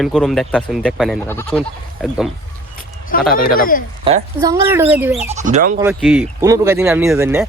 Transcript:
করুম দেখতাছেন, দেখপাই না বুঝছুন, একদম কাটা কাটা। হ্যাঁ, জঙ্গলে ঢুকে দিবে। জঙ্গলে কি 15 টাকা দিন আমি নিজে জানি না।